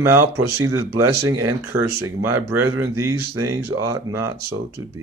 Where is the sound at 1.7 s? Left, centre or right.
Centre.